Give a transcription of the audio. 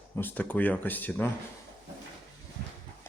Ось такої якості, да?